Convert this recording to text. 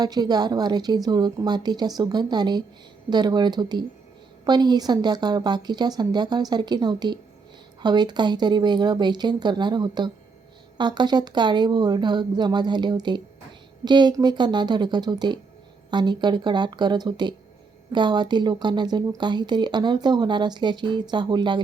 सकाळची गार वाऱ्याची झुळूक मातीच्या सुगंधाने दरवळत होती. पण ही संध्याकाळ बाकीच्या संध्याकाळसारखी नव्हती. हवेत काहीतरी वेगळं, बेचैन करणारं होतं. आकाशात काळेभोर ढग जमा झाले होते, जे एकमेकांना धडकत होते आणि कडकडाट करत होते. गावातील लोकांना जणू काहीतरी अनर्थ होणार असल्याची चाहूल लागली.